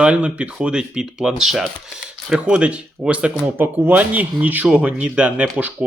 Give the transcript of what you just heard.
Підходить під планшет. Приходить в ось такому пакуванні, нічого ніде не пошкоджено.